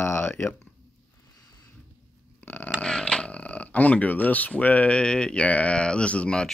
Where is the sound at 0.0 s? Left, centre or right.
Left.